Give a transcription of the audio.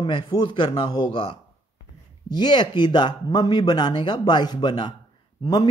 महफूज करना होगा। ये अकीदा मम्मी बनाने का बाइस बना। मम्मी।